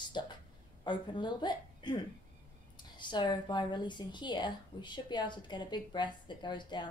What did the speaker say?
Stuck open a little bit. So by releasing here, we should be able to get a big breath that goes down.